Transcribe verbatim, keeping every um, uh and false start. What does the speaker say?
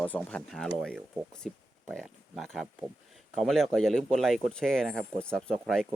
สองพันห้าร้อยหกสิบแปด นะครับผมเข้ามาแล้วก็อย่าลืมกดไลค์กดแชร์นะครับ กด Subscribe.